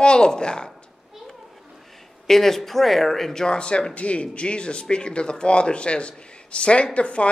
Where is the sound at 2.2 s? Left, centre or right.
Centre.